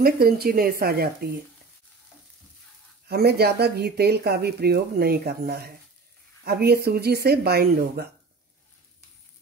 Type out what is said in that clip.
में क्रंचीनेस आ जाती है। हमें ज़्यादा घी तेल का भी प्रयोग नहीं करना है। अब ये सूजी से बाइंड होगा।